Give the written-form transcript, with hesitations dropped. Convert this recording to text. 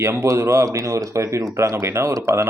80 ரூபா அப்படின்னு ஒரு ஸ்கொயர் ஃபீட் விட்றாங்க அப்படின்னா ஒரு 16.